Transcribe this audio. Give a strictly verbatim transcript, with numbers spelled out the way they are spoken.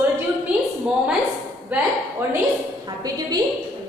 Solitude means moments when one is happy to be.